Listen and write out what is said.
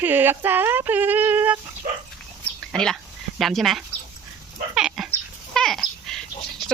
ผือกจ้าเผือก อันนี้ล่ะดำใช่ไหม แม่แม่